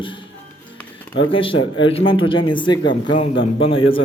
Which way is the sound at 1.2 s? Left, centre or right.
Left.